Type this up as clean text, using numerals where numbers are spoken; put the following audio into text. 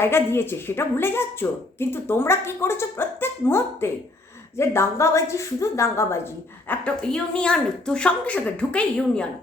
জায়গা দিয়েছে, সেটা ভুলে যাচ্ছ। কিন্তু তোমরা কি করেছো প্রত্যেক মুহূর্তে যে দাঙ্গাবাজি, শুধু দাঙ্গাবাজি, একটা ইউনিয়ন তো সঙ্গে সঙ্গে ঢুকে ইউনিয়ন।